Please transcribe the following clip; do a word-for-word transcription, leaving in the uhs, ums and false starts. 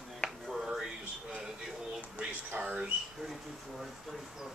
Ferraris, uh, the old race cars. Thirty-two Ford, thirty-four.